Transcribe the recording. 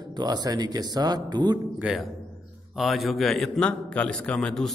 तो आसानी के साथ टूट गया। आज हो गया इतना, कल इसका मैं दूसरा।